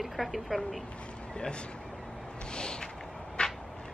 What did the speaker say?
Crack in front of me. Yes.